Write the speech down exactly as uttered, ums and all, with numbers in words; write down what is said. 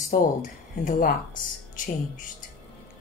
Installed and the locks changed.